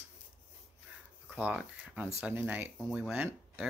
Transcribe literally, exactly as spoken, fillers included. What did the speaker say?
O'clock on Sunday night when we went. There.